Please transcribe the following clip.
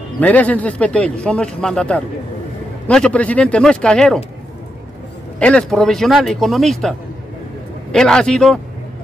Merecen respeto ellos, son nuestros mandatarios. Nuestro presidente no es cajero, él es profesional, economista. Él ha sido